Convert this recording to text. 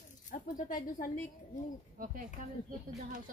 Ah, punta tayo doon sa lake. Okay, come, let's go to the house.